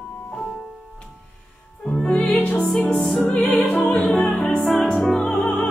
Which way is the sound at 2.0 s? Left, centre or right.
Centre.